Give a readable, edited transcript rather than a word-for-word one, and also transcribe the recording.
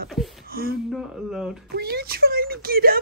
You're not allowed. Were you trying to get up?